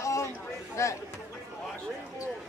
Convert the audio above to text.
Set.